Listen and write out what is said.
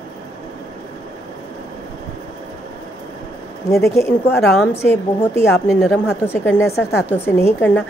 ये देखिए, इनको आराम से बहुत ही आपने नरम हाथों से करना है, सख्त हाथों से नहीं करना।